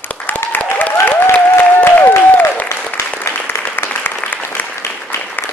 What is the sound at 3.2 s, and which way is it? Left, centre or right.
Applause, left.